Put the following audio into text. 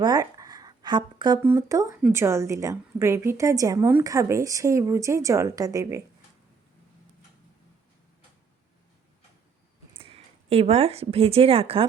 এবার half cup মতো জল দিলাম। গ্রেভিটা যেমন খাবে সেই বুঝে জলটা দেবে। এবার ভেজে রাখা